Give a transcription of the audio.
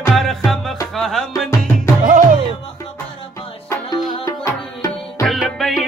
بار خامخا مني.